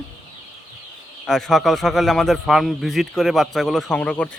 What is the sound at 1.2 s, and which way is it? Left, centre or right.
A man's voice, centre.